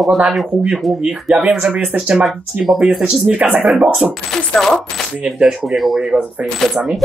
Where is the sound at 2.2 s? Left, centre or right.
Centre.